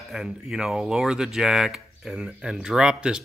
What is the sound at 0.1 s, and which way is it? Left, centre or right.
Speech, centre.